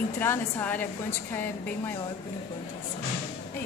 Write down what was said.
Entrar nessa área quântica é bem maior por enquanto, assim. É.